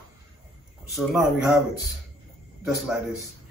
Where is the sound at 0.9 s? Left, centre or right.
Centre.